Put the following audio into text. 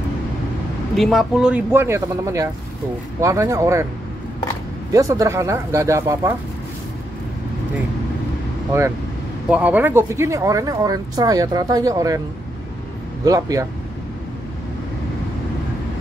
50 ribuan ya teman-teman ya. Tuh, warnanya oranye. Dia sederhana, nggak ada apa-apa. Nih, oranye. Wah, awalnya gue pikir nih oranye oranye cerah ya, ternyata ini oranye gelap ya.